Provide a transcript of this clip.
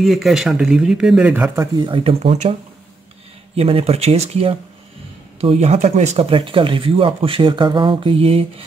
ये cash on delivery पे मेरे घर तक ये आइटम पहुंचा, ये मैंने परचेज़ किया। तो यहाँ तक मैं इसका प्रैक्टिकल रिव्यू आपको शेयर कर रहा हूँ कि ये।